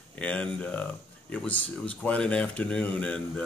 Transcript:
And it was quite an afternoon, and.